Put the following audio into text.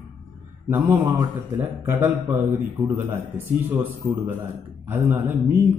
நம்ம மாவட்டத்தில் கடல் பகுதி கூடுதலாக இருக்குது, சீஷோர்ஸ் கூடுதலாக இருக்குது. அதனால மீன்.